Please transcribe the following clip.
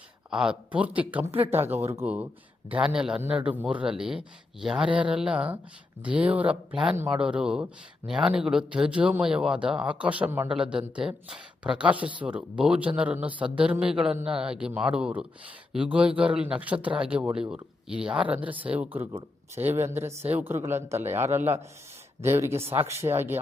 ಆ ಪೂರ್ತಿ ಕಂಪ್ಲೀಟ್ ಆಗೋವರೆಗೂ ಡ್ಯಾನಿಯಲ್ 12:3ರಲ್ಲಿ ಯಾರ್ಯಾರೆಲ್ಲ ದೇವರ ಪ್ಲ್ಯಾನ್ ಮಾಡೋರು, ಜ್ಞಾನಿಗಳು ತೇಜೋಮಯವಾದ ಆಕಾಶ ಮಂಡಲದಂತೆ ಪ್ರಕಾಶಿಸುವರು, ಬಹುಜನರನ್ನು ಸದ್ಧರ್ಮಿಗಳನ್ನಾಗಿ ಮಾಡುವವರು, ಯುಗಯುಗಗಳಲ್ಲಿ ನಕ್ಷತ್ರ ಆಗಿ ಉಳಿಯುವರು. ಇದು ಯಾರಂದರೆ ಸೇವಕರುಗಳು. ಸೇವೆ ಅಂದರೆ ಸೇವಕರುಗಳಂತಲ್ಲ, ಯಾರೆಲ್ಲ ದೇವರಿಗೆ ಸಾಕ್ಷಿಯಾಗಿ.